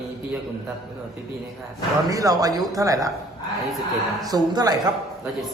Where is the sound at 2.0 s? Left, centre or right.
Centre.